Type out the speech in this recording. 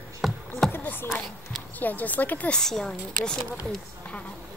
Look at the ceiling. Yeah, just look at the ceiling. This is what they have.